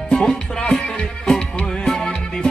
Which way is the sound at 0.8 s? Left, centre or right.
Centre.